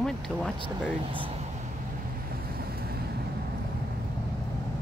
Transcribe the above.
Went to watch the birds.